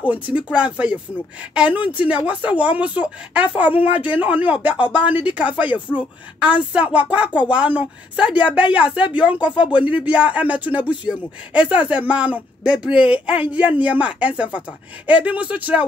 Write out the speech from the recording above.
Ɔntumi koraa mfa yafunu. Ɛno nti na ɛwɔ sɛ wɔn nso ɛfa wɔn ho adwene na ɔne ɔbaa no di kan fa yafunu ansa wakɔ akɔwaa no, sɛdeɛ ɛbɛyɛ a sɛ bi ɔnkɔfa bonini biara ɛmɛto n'abusua mu. Ɛsiane sɛ mmaa no bebree ɛnyɛ nneɛma a ɛnsɛ mfata. Ebi mo nso kyerɛ.